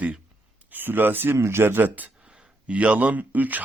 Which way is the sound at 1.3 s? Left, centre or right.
Right.